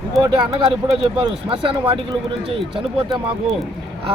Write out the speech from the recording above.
ఇంకోటి అన్నగారు ఇప్పుడే చెప్పారు శ్మశాన వాటికల గురించి. చనిపోతే మాకు.